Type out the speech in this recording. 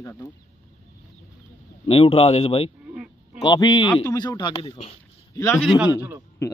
नहीं उठ रहा आदेश भाई, काफी। आप तुम इसे उठा के दिखाओ, हिला के दिखा दो, चलो।